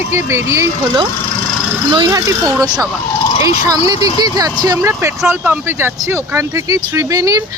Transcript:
থেকে বেরিয়েই হলো নৈহাটি পৌরসভা। এই সামনের দিক দিয়ে যাচ্ছি আমরা, পেট্রোল পাম্পে যাচ্ছি। ওখান থেকেই ত্রিবেণীর